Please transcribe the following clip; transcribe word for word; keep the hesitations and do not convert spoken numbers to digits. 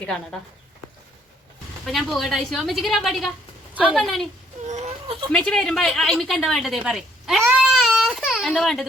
കാണാട്ടാ. അപ്പൊ ഞാൻ പോകട്ടെ. ഐശു, അമ്മച്ചിക്ക് പഠിക്ക. ആ വന്നാണി. അമ്മച്ചി വരുമ്പോ അയിമിക്ക് എന്താ വേണ്ടത് പറ. എന്താ വേണ്ടത്?